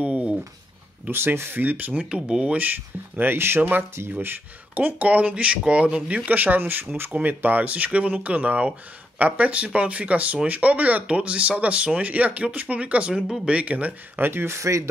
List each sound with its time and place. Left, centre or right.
0.0 s dishes: right
1.1 s speech: right
1.6 s speech: right
2.0 s speech: right
2.5 s speech: right
4.7 s speech: right
5.3 s speech: right
6.6 s speech: right
7.2 s speech: right
14.2 s speech: right